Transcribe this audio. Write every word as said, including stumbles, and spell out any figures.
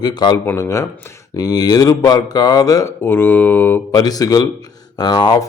கால் பண்ணுங்கள். நீங்கள் எதிர்பார்க்காத ஒரு பரிசுகள், ஆஃப்.